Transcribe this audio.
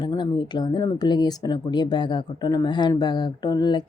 நம்ம வீட்டில் வந்து நம்ம பிள்ளைங்க யூஸ் பண்ணக்கூடிய பேக் ஆகட்டும், நம்ம ஹேண்ட் பேக் ஆகட்டும், இல்லை.